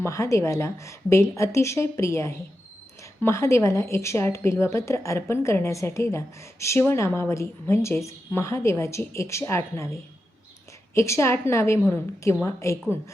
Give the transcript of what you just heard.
महादेवाला बेल अतिशय प्रिय आहे. महादेवाला 108 बिल्वपत्र अर्पण करण्यासाठी शिवनामावली म्हणजेच महादेवाची 108 नावे, 108 नावे म्हणून किंवा ऐकून.